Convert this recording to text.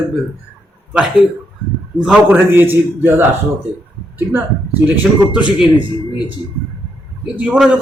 প্রায় উধাও করে দিয়েছি 2018-তে, ঠিক না? ইলেকশন করতেও শিখিয়ে নিয়েছি। এই জীবনে যত।